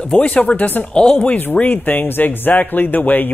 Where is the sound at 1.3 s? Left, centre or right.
Left.